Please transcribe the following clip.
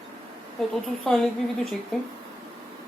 Evet, 30 saniyelik bir video çektim.